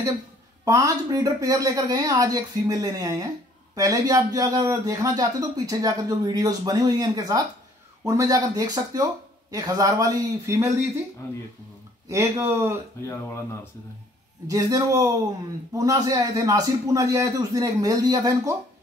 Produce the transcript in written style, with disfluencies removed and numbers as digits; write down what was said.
5 breeder pair लेकर गए हैं, आज एक फीमेल लेने आए हैं। पहले भी आप जो अगर देखना चाहते हो तो पीछे जाकर जो वीडियोस बनी हुई हैं इनके साथ उनमें जाकर देख सकते हो। 1000 वाली फीमेल दी थी, एक 1000 वाला नासिर है। जिस दिन वो पूना से आए थे, नासिर पूना जी आए थे, उस दिन एक मेल दिया था इनको।